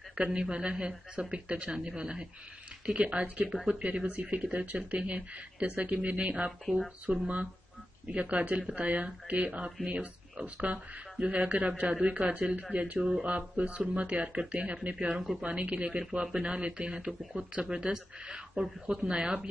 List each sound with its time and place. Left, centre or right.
0.1 s speech: right